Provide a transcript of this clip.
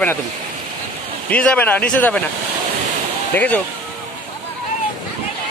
না, তুমি নিচে যাবে না, নিচে যাবে না, দেখেছো?